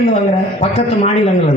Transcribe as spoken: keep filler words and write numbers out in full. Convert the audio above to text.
வாங்குற? பக்கத்து மாநிலங்கள்.